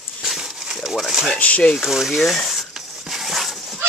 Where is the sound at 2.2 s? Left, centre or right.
Centre.